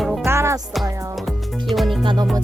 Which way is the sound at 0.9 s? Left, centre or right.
Right.